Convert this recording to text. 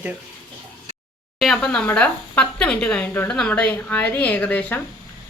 അപ്പം നമ്മുടെ 10 മിനിറ്റ് കഴിഞ്ഞിട്ടുണ്ട്. നമ്മുടെ അരി ഏകദേശം